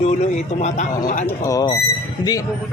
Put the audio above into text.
Dulo eh, tumata, ano. Oo. Hindi.